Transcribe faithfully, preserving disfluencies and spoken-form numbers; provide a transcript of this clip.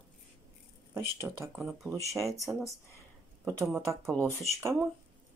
Бачите, отак воно виходить у нас. Потім отак полосочками.